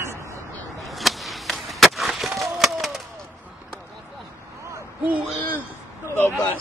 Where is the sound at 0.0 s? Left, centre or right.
Right.